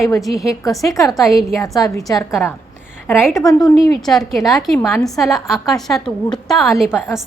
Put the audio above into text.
ऐवजी हे कसे करता येईल याचा विचार करा. राईट बंधूंनी विचार केला की माणसाला आकाशात उडता आले.